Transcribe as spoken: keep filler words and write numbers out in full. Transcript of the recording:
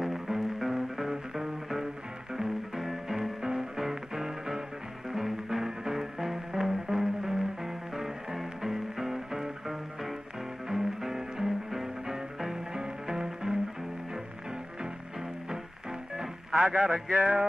I got a gal.